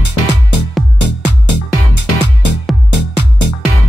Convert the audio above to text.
(no speech)